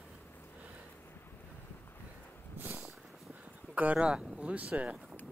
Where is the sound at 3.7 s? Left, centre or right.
Right.